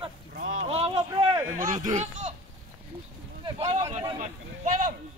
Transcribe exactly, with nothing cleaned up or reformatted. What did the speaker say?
Bravo bre! Ajmo, Rade!